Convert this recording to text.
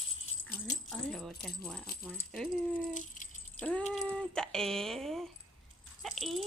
เอาแล้วเอาแล้ว โผล่แต่หัวออกมาเออ เออจะเอ๋ จะเอ๋